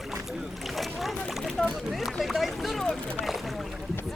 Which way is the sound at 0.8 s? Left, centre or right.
Centre.